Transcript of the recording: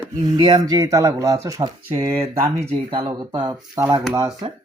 Indian যে তালাগুলো আছে, সবচেয়ে দামি যেই তালাগুলো আছে।